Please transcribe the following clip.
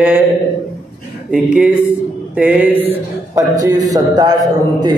21, 23, 25, 27 और 29।